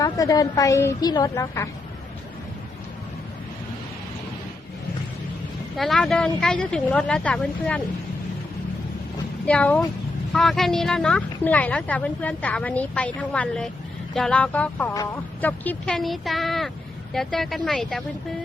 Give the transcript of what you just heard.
เราจะเดินไปที่รถแล้วค่ะ เดี๋ยวเราเดินใกล้จะถึงรถแล้วจ้ะเพื่อนๆ เดี๋ยวพอแค่นี้แล้วเนาะ เหนื่อยแล้วจ้ะเพื่อนๆจ๋าวันนี้ไปทั้งวันเลย เดี๋ยวเราก็ขอจบคลิปแค่นี้จ้า เดี๋ยวเจอกันใหม่จ้ะเพื่อนๆ